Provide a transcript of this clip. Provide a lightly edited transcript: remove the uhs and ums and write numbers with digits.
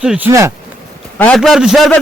İçine. Ayaklar dışarıda.